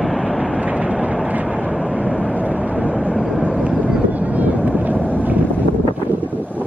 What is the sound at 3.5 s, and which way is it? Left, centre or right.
Vehicle, right.